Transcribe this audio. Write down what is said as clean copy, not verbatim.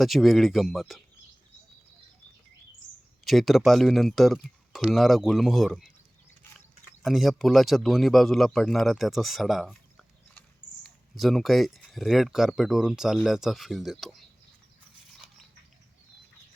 वेगळी गंमत. चैत्र पालवीनंतर फुलणारा गुलमोहर आणि ह्या पुलाच्या दोन्ही बाजूला पडणारा त्याचा सडा जणू काही रेड कार्पेटवरून चालल्याचा फील देतो.